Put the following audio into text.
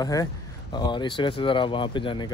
है और इस वजह से ज़रा वहाँ पे जाने का।